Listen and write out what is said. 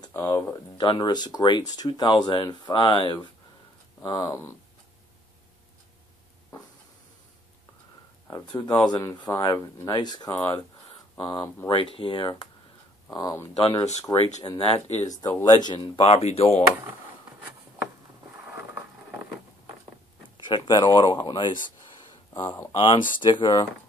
Of Donruss Greats 2005. Out of 2005, nice card right here. Donruss Greats, and that is the legend, Bobby Doerr. Check that auto out. Nice. On sticker.